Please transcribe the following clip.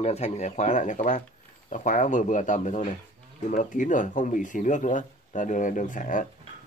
Đèn xanh sẽ khóa lại cho các bác. Nó khóa vừa vừa tầm này thôi này, nhưng mà nó kín rồi, không bị xì nước nữa, là đường xả.